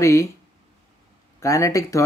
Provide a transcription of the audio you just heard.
Kinetic.